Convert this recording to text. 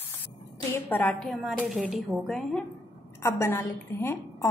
तो ये पराठे हमारे रेडी हो गए हैं। अब बना लेते हैं।